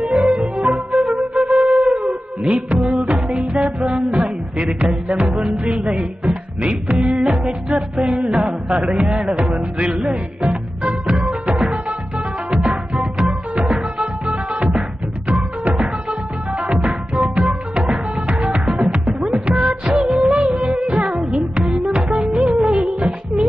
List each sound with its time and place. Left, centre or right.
0.1 s music: centre
0.6 s flute: centre
1.5 s wind instrument: centre
1.9 s howl: centre
2.7 s music: centre
3.0 s music: centre
4.2 s a sound: centre
5.2 s music: centre
7.2 s music: centre
9.8 s music: centre
18.4 s music: centre
20.6 s music: centre
22.4 s music of bollywood: centre
22.8 s music: centre